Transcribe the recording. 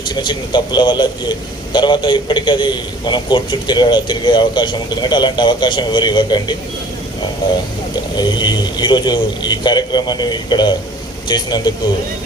చిన్న చిన్న తప్పుల వల్ల తర్వాత ఎప్పటికీ అది మనం కోర్టు చుట్టూ తిరిగే అవకాశం ఉంటుంది. కాబట్టి అలాంటి అవకాశం ఎవరు ఇవ్వకండి. ఈరోజు ఈ కార్యక్రమాన్ని ఇక్కడ చేసినందుకు.